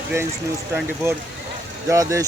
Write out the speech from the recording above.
Grains news 24। যারা দেশ।